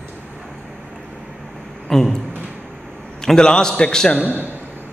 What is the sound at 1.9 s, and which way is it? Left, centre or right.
A man's voice, centre.